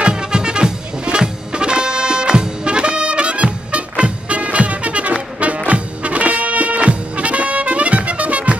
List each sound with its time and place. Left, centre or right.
0.0 s music: right